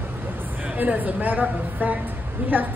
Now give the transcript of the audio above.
And as a matter of fact, we have to